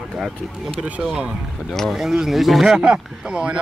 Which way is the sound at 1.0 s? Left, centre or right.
Right.